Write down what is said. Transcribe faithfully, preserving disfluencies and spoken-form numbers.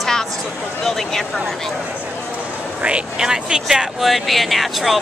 Tasks with both building and programming. Right, and I think that would be a natural.